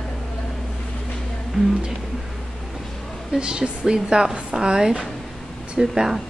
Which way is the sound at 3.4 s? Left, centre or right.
Right.